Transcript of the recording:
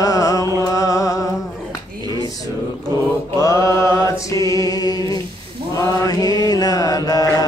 येशूको पछि म हिँड्न।